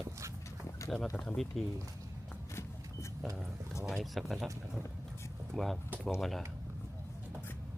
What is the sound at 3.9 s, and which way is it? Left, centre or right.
Speech, centre.